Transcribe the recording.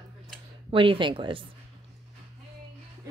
What do you think, Liz?